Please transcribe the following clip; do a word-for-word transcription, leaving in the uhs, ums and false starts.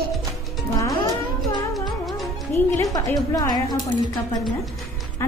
வா வா வா வா. நீங்களே எவ்வளோ அழகாக பண்ணியிருக்கா பாருங்க.